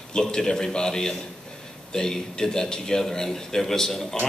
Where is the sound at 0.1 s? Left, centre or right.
Centre.